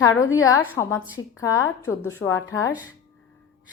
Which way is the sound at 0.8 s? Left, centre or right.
Centre.